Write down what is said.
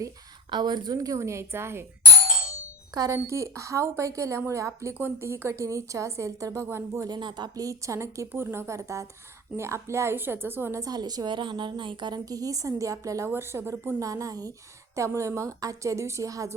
आवर्जून घेऊन यायचा आहे. कारण की हा उपाय केल्यामुळे आपली कोणतीही कठीण इच्छा असेल तर भगवान भोलेनाथ आपली इच्छा नक्की पूर्ण करतात आणि आपल्या आयुष्याचं सोनं झाल्याशिवाय राहणार नाही. कारण की ही संधी आपल्याला वर्षभर पुन्हा नाही. त्यामुळे मग आजच्या दिवशी हा जो